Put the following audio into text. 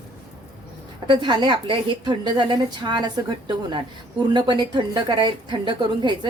आता झालंय आपलं हे थंड झाल्यानं छान असं घट्ट होणार. पूर्णपणे थंड करून घ्यायचं.